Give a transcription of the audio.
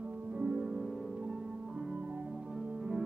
(no speech)